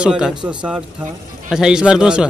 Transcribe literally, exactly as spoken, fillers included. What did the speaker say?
का एक सौ साठ था। अच्छा, इस बार दो सौ।